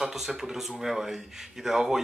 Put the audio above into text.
to sve podrazumeva i da je ovo.